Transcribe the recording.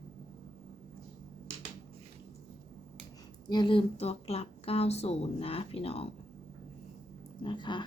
อย่าลืมตัวกลับ 90 นะพี่น้อง นะคะ